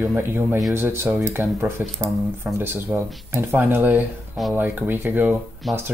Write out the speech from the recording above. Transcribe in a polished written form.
You may use it, so you can profit from this as well. And finally, like a week ago, Master